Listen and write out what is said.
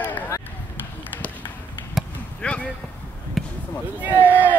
Ja.